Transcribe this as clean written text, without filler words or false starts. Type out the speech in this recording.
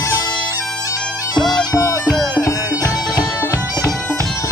(no speech)